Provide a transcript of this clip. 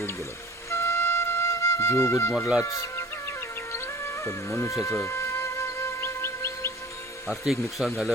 गेलं. जीव गुदमरलाच, पण मनुष्याचं आर्थिक नुकसान झालं.